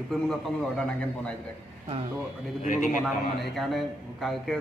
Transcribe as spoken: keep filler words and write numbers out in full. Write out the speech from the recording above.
Order নাঙ্গেন বনাই বিলাক তো মনা মানে সেইকাৰণে কালকে।